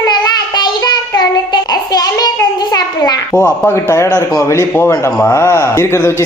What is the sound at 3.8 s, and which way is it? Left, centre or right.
A man's voice, left.